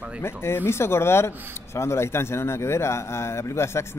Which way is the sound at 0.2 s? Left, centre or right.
Left.